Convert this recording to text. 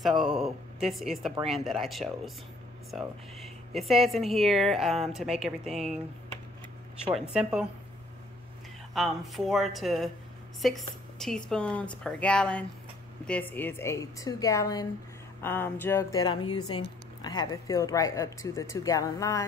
So this is the brand that I chose. So it says in here to make everything short and simple, 4 to 6 teaspoons per gallon. This is a 2-gallon jug that I'm using. I have it filled right up to the 2-gallon line.